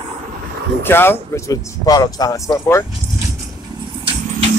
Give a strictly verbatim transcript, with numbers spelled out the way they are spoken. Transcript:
U C A L, which was part of Transport Board.